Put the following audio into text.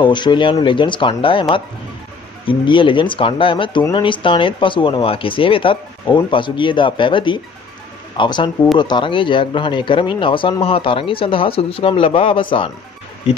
ඕස්ට්‍රේලියානු ලෙජන්ඩ්ස් කණ්ඩායමත් ඉන්දීය ලෙජන්ඩ්ස් කණ්ඩායම තුන්වන ස්ථානයේත් පසුවනවා. කෙසේ වෙතත් ඔවුන් පසුගියදා පැවති අවසන් පූර්ව තරගය ජයග්‍රහණය කරමින් අවසන් මහා තරගය සඳහා සුදුසුකම් ලබා අවසන්.